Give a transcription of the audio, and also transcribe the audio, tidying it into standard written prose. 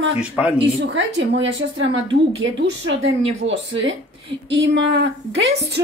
W Hiszpanii. I słuchajcie, moja siostra ma długie, dłuższe ode mnie włosy i ma gęstsze.